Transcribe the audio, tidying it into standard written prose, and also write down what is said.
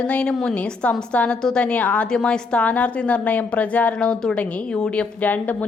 വരുന്നതിനു മുന്നേ സംസ്ഥാനത്തു തന്നെ ആദ്യമായി സ്ഥാനാർത്ഥി നിർണയം പ്രചാരണവും തുടങ്ങി UDF രണ്ട്.